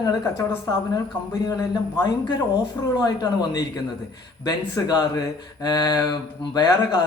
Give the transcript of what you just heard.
കച്ചവട സ്ഥാപനങ്ങൾ, കമ്പനികളെല്ലാം ഭയങ്കര ഓഫറുകളുമായിട്ടാണ് വന്നിരിക്കുന്നത്. ബെൻസ് കാറ്, വേറെ കാറ്.